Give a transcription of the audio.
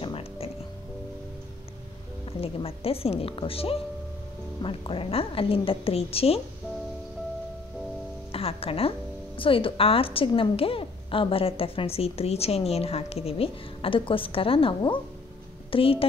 ಮಾಡ್ತೀನಿ. ಅಲ್ಲಿಗೆ ಮತ್ತೆ ಸಿಂಗಲ್ ಕ್ರೋಶೆ ಮಾಡ್ಕೊಳ್ಳೋಣ. ಅಲ್ಲಿಂದ 3 ಚೈನ್ ಹಾಕೋಣ. ಸೊ ಇದು ಆರ್ಚಿಗೆ ನಮಗೆ ಬರುತ್ತೆ ಫ್ರೆಂಡ್ಸ್. ಈ 3 ಚೈನ್ ಏನು ಹಾಕಿದ್ದೀವಿ ಅದಕ್ಕೋಸ್ಕರ ನಾವು 3.